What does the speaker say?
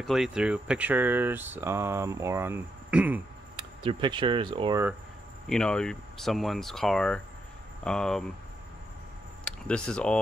Through pictures or on through pictures or, you know, someone's car. This is all.